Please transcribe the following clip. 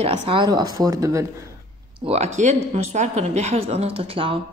اسعاره affordable، وأكيد مشواركم بيحرز انه تطلعوا.